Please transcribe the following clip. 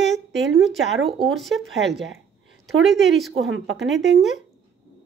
तेल में चारों ओर से फैल जाए। थोड़ी देर इसको हम पकने देंगे।